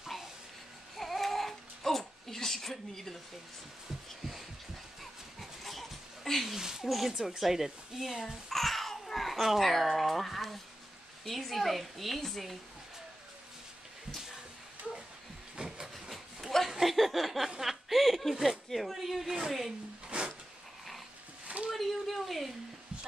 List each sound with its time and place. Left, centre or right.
0.9 s babbling: centre
5.4 s dog: centre
6.5 s a sound: centre
6.9 s speech: centre
8.5 s babbling: centre
9.6 s speech: centre
15.5 s vehicle: right
16.1 s a sound: centre
16.6 s chuckle: centre
18.7 s speech: centre
19.2 s a woman's voice: centre
20.1 s a sound: right
21.7 s a sound: centre